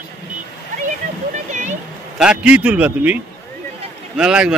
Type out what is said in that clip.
তা কি তুলবা তুমি? না লাগবে।